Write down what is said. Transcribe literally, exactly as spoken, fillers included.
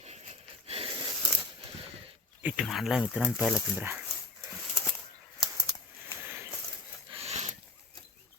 इथे मांडलाय मित्रांनो पहिला पिंजरा.